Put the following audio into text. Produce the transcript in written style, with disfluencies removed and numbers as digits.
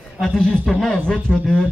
Ati justement votre odeur.